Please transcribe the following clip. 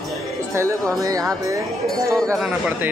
उस थैले को हमें यहाँ पे स्टोर कराना पड़ता है।